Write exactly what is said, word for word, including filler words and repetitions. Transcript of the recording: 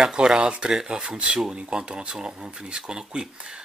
Ancora altre uh, funzioni, in quanto non, sono, non finiscono qui.